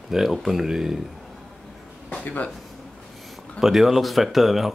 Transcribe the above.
They open already. Okay, but the one looks fatter. How